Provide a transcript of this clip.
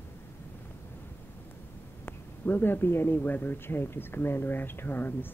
Will there be any weather changes, Commander Ashtar, on this